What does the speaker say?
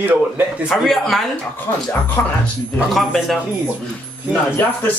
Let this. Hurry up, man. I can't actually do it. I can't bend down. Please, please. No, you have to.